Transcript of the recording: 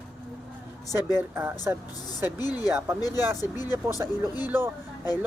Sevilla, pamilya Sevilla po sa Iloilo. Hello.